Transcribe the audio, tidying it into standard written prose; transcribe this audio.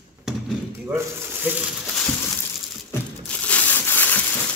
이걸 해줍니다.